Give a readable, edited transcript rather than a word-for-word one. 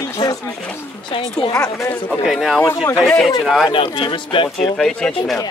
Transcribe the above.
It's too hot, man. Okay, now I want you to pay attention, all right? Now be respectful. I want you to pay attention now.